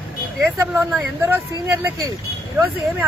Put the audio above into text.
ఈ దేశంలో ఉన్న ఎందరో సీనియర్లకి ఈరోజు ఏమి